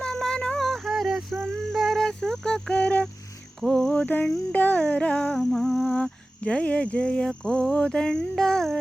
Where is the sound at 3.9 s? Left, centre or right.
Left.